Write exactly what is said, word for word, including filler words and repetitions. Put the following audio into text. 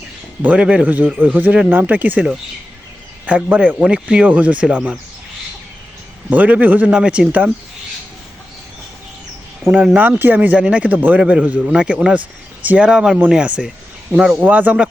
ভৈরবের হুজুর, ওই হুজুরের নামটা কি ছিল? একবারে অনেক প্রিয় হুজুর ছিল আমার, ভৈরবী হুজুর নামে চিনতাম। ওনার নাম কি আমি জানি না, কিন্তু ভৈরবের হুজুর, ওনাকে ওনার চেহারা আমার মনে আছে। ওনার ওয়াজ আমরা।